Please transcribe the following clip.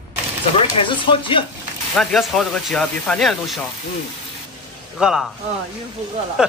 这边开始炒鸡，俺爹炒这个鸡啊，比饭店的都香。嗯，饿了？嗯，孕妇饿了。